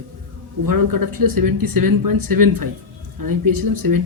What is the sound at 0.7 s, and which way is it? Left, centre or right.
Speech, right.